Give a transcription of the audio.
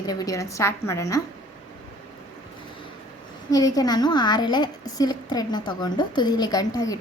ವಿಡಿಯೋನ ಸ್ಟಾರ್ಟ್ ಮಾಡೋಣ. ಇದಕ್ಕೆ ನಾನು 6 ಎಳೆ ಸಿಲ್ಕ್ ಥ್ರೆಡ್ನ ತೊಗೊಂಡು ತುದಿಲಿ ಗಂಟಾಗಿ.